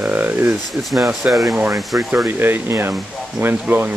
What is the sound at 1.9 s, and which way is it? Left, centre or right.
Speech, right.